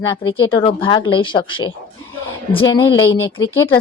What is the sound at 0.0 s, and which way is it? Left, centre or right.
Speech, centre.